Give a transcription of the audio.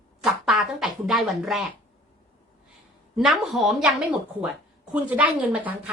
จับตาตั้งแต่คุณได้วันแรก น้ำหอมยังไม่หมดขวด คุณจะได้เงินมาจาก